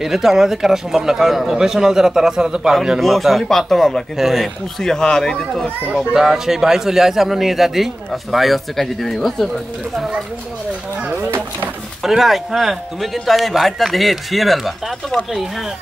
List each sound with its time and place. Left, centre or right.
0.0 s a man's voice: centre
3.0 s a man's voice: centre
4.2 s a man's voice: centre
4.7 s speech: centre
6.1 s a man's voice: centre
9.9 s a man's voice: centre
11.2 s a sound: right
12.0 s a man's voice: centre